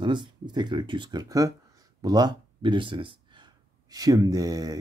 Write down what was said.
Tekrar 240'ı bulabilirsiniz. Şimdi.